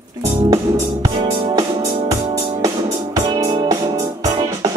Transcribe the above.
(no speech)